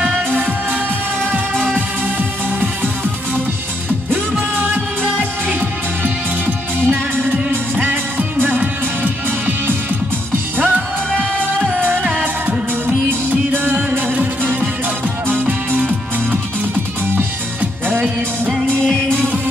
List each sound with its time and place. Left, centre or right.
2.1 s music: right
4.1 s music: right
12.0 s music: right
18.7 s music: centre